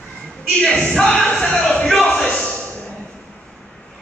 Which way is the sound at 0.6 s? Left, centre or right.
Centre.